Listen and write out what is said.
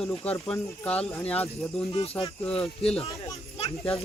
लोकार्पण काल आणि आज या 2 दिवसात केलं आणि त्याच.